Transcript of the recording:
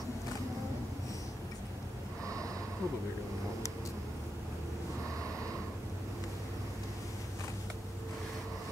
A little bit bigger than that one.